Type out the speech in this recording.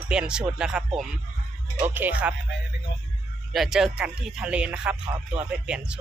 เปลี่ยนชุดนะครับผม โอเคครับ เดี๋ยวเจอกันที่ทะเลนะครับ ขอตัวไปเปลี่ยนชุด